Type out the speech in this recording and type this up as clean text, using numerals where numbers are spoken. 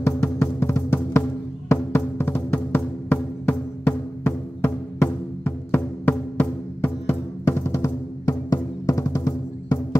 (no speech)